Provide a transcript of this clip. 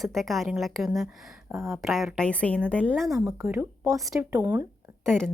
കാര്യങ്ങളൊക്കെ ഒന്ന് പ്രയോറിറ്റൈസ് ചെയ്യുന്നതെല്ലാം നമുക്കൊരു പോസിറ്റീവ് ടോൺ തരുന്നു.